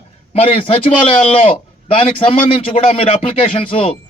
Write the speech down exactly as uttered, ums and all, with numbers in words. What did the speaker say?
మరి సచివాలయాల్లో దానికి సంబంధించి కూడా మీరు అప్లికేషన్స్.